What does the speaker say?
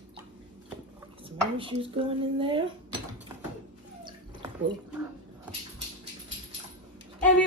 Some orange juice going in there. Cool.